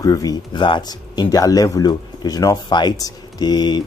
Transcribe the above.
Groovy that in their level, they do not fight. They